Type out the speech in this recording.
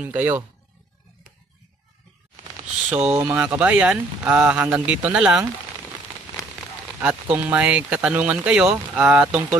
Kayo. So mga kabayan, hanggang dito na lang. At kung may katanungan kayo tungkol